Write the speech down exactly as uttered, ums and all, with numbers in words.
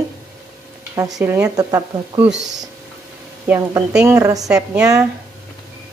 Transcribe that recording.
Hasilnya tetap bagus. Yang penting resepnya.